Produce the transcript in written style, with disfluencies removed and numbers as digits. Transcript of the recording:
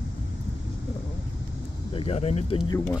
So they got anything you want.